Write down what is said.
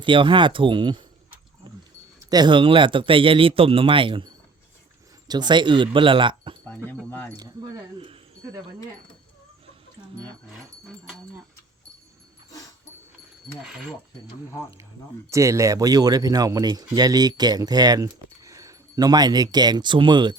เตี๋ยวห้าถุง แต่เหิงแล้ว ตั้งแต่ยายลีต้มหน่อไม้นู่น สงสัยอืดเบิดละละ ป่านนี้ยังบ่มาอยู่เนาะ บ่ได้ คือแต่วันเนี้ย เนี่ย เนี่ย เขาลวกเส้นมันฮ้อนเนาะ เจ๊แหล่บ่อยู่เด้อพี่น้องมื้อนี้ ยายลีแกงแทน หน่อไม้นี่แกงซุมื้อ